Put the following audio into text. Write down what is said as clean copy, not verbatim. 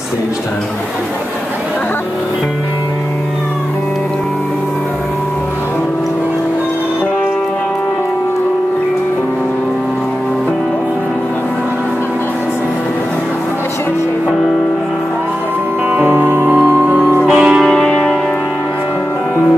Stage time.